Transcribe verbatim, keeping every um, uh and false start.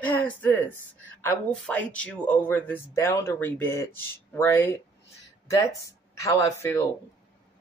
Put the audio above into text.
Past this. I will fight you over this boundary, bitch, right? That's how I feel.